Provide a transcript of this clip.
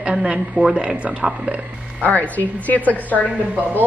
And then pour the eggs on top of it. All right, so you can see it's like starting to bubble.